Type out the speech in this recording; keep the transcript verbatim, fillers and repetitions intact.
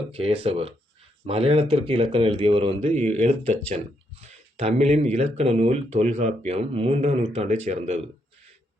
கேசவர். மலையாளத்திற்கு இலக்கணம் எழுதியவர் வந்து எழுத்தச்சன். தமிழின் இலக்கண நூல் தொல்காப்பியம் மூன்றாம் நூற்றாண்டைச் சேர்ந்தது.